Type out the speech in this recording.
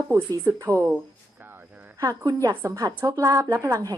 ปู่ศรีสุทโธ หากคุณอยากสัมผัสโชคลาภและพลังแห่ง